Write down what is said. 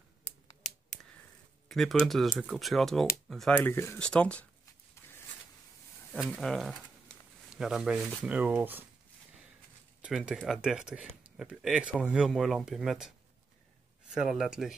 Knipperend, dus dat vind ik op zich altijd wel een veilige stand. En ja, dan ben je met een euro of 20 à 30. Dan heb je echt wel een heel mooi lampje met felle ledlicht.